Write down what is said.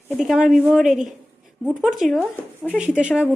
এদিকে আমার MIMO ready. বুট পরছিস বাবা? অবশ্য শীতের সময়।